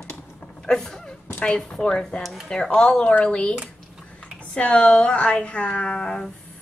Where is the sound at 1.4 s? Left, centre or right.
Left.